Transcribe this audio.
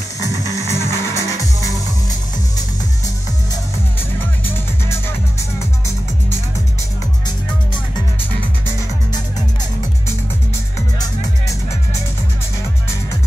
(no speech)